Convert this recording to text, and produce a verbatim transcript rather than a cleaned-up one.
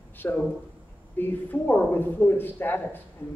So before, with fluid statics and